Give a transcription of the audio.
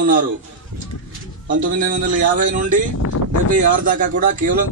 ఉన్నారు. 1950 నుండి 76 దాకా కూడా కేవలం.